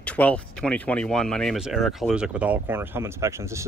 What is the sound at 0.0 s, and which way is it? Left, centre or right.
Speech, centre.